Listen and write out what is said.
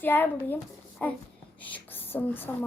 Yer bulayım. Heh, şu kısım tamam.